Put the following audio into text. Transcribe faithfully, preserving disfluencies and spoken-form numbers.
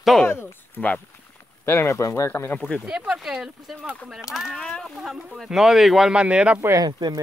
Todos. Todos. Va. Espérenme, pues voy a caminar un poquito. Sí, porque los pusimos a comer más, vamos a comer. No, de igual manera, pues, este, me